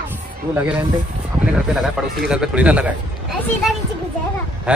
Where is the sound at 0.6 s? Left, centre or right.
Centre.